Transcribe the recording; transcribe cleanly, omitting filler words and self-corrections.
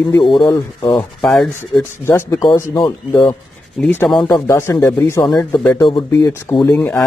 The Orol pads, it's just because, you know, the least amount of dust and debris on it, the better would be its cooling.